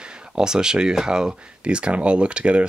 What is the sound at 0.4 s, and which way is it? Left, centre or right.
Speech, centre.